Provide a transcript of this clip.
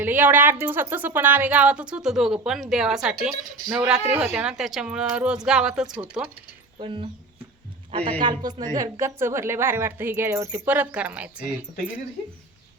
एवढ्या 8 दिवसात तसं पण आम्ही गावातच होतो दोघं पण देवासाठी. नवरात्री होत्या ना, त्याच्यामुळं रोज गावातच होतो. पण आता कालपासून घर गच्च भरले, भारी वाटतं. हे गेल्यावरती परत करमायचं. कुठे गेली रे ही?